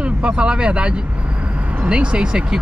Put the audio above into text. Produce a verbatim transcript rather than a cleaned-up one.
Pra falar a verdade, nem sei se aqui